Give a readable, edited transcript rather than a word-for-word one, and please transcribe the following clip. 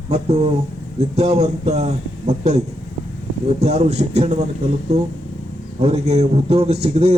ಮತ್ತು ವಿದ್ಯಾವಂತ ಮಕ್ಕಳಿಗೆ ಇವತ್ತು ಯಾರು ಶಿಕ್ಷಣವನ್ನು ಕಲಿತು ಅವರಿಗೆ ಉದ್ಯೋಗ ಸಿಗದೇ.